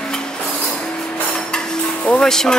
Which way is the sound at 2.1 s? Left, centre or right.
Centre.